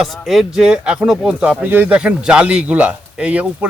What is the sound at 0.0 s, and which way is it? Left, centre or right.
Speech, centre.